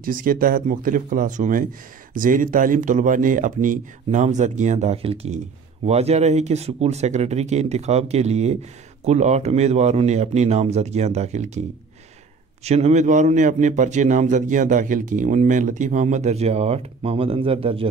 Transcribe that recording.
जिसके तहत मुख्तलिफ क्लासों में ज़ेर तालीम तलबा ने अपनी नामज़दगियाँ दाखिल की। वाज़ेह रहे कि स्कूल सेक्रेटरी के इंतखाब के लिए कुल 8 उम्मीदवारों ने अपनी नामज़दगियाँ दाखिल की। जिन उम्मीदवारों ने अपने पर्चे नामज़दगियाँ दाखिल की उनमें लतीफ़ अहमद दर्जा 8, मोहम्मद अंजर दर्जा।